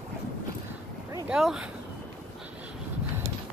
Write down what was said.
There you go.